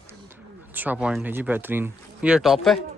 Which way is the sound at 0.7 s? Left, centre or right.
Centre.